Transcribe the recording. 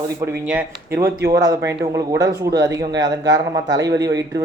அவதிப்படுவீங்க. 21வது point, உங்களுக்கு உடல் சூடு அதிகங்க. அதன் காரணமாக தலைவலி, வயிற்று